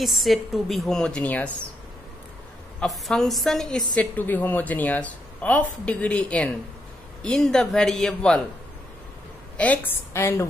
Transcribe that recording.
Is said to be homogeneous. A function is said to be homogeneous of degree n in the variable x and